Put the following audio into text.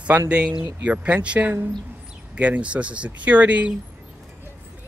Funding your pension, getting Social Security.